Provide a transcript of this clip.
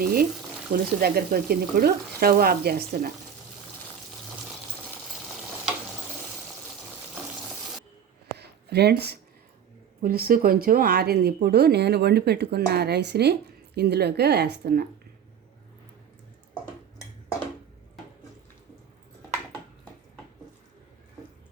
పులుసు దగ్గరికి వచ్చింది. ఇప్పుడు స్టవ్ ఆఫ్ చేస్తున్నా. ఫ్రెండ్స్, పులుసు కొంచెం ఆరింది. ఇప్పుడు నేను వండి పెట్టుకున్న రైస్ని ఇందులోకి వేస్తున్నా.